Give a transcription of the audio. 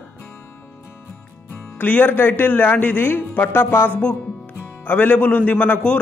Clear title land ఇది. పట్టా passbook available ఉంది మనకు.